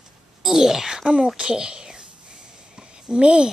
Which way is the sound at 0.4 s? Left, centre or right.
Centre.